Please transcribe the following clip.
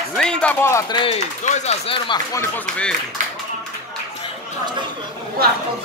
Linda bola 3, 2-0 Marconi Poço Verde.